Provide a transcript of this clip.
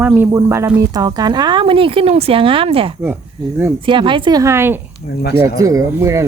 ว่ามีบุญบารมีต่อกัน อ้าว มื้อนี้คือนุ่งเสื้องามแท้ เออ เสื้อไผซื้อให้ เสื้อซื้อมื้อนั้น